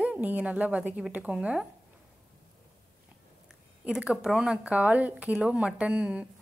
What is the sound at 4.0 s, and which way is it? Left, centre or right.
A woman's voice, centre.